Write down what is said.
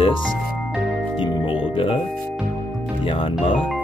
Disc, Emolga, Yanma,